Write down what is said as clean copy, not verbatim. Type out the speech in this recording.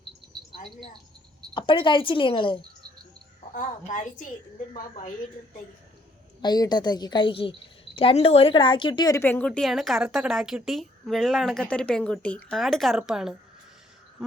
അല്ല. അപ്പോഴും കഴിച്ചില്ലേ ഞങ്ങൾ? ആ, കഴിച്ച്. ഇത് വൈകിട്ടത്തേക്ക്. വൈകിട്ടത്തേക്ക് കഴിക്ക്. രണ്ട്, ഒരു കിടാക്കുട്ടി ഒരു പെൺകുട്ടിയാണ്. കറുത്ത കിടാക്കുട്ടി, വെള്ള കണക്കത്തെ ഒരു പെൺകുട്ടി. ആട് കറുപ്പാണ്.